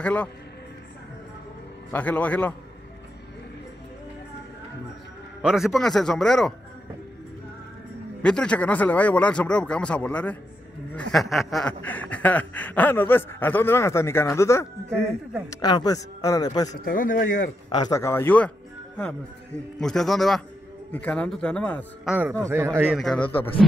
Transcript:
Bájelo. Bájelo, bájelo. Ahora sí póngase el sombrero. Bien trucha que no se le vaya a volar el sombrero porque vamos a volar, ¿eh? Ah, no, pues. ¿Hasta dónde van? ¿Hasta Nicananduta? Sí. Ah, pues, órale, pues. ¿Hasta dónde va a llegar? Hasta Caballúa. Ah, pues, sí. ¿Usted dónde va? Nicananduta nomás. Ah, pues ahí en Nicananduta, pues.